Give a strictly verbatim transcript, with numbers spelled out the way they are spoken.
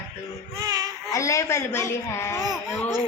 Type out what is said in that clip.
तू लय बलबली हाय हो.